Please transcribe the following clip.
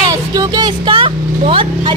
क्योंकि इसका बहुत।